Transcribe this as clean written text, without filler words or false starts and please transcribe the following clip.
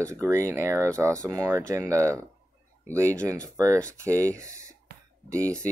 Green Arrow's Awesome Origin, the Legion's first case, DC.